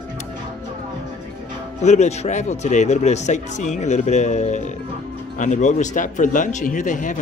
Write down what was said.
A little bit of travel today, a little bit of sightseeing, a little bit of on the road. We're stopped for lunch, and here they have